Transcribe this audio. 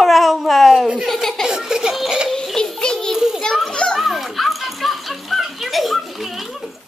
Elmo! He's digging.